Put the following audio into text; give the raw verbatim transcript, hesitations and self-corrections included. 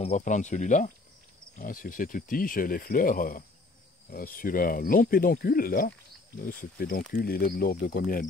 On va prendre celui-là, hein, sur cette tige, les fleurs, euh, sur un long pédoncule, là. Ce pédoncule, il est de l'ordre de combien?